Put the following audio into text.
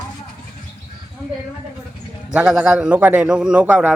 জায়গা জায়গা নৌকা নেই, নৌকা ওঠা।